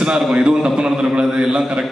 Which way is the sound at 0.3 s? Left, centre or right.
Centre.